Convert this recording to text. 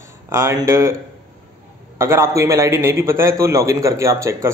And अगर आपको email ID नहीं भी पता है तो लॉगिन करके आप चेक कर।